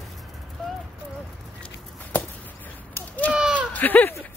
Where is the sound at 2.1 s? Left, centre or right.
Left.